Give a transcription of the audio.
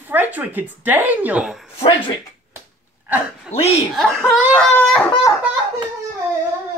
Frederick, it's Daniel! Frederick! Leave!